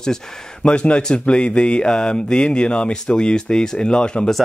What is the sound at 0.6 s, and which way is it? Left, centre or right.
Speech, left.